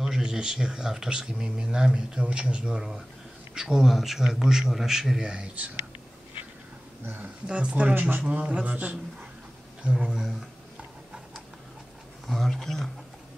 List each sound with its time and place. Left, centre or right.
0.0 s speech: centre
3.5 s speech: centre
5.3 s speech: right
7.4 s speech: right
7.9 s a man's voice: right
8.2 s speech: right
9.8 s speech: centre
12.3 s speech: centre